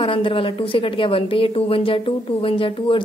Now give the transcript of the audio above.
हमारा अंदर वाला 2 से कट गया 1 पे, ये 2 1 जा 2, 2 1 जा 2 और।